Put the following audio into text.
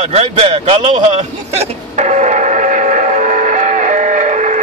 Right back. Aloha.